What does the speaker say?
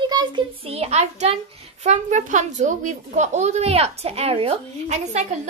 You guys can see I've done from Rapunzel, we've got all the way up to Ariel, and it's like a